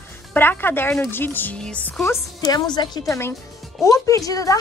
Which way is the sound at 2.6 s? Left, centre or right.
Left.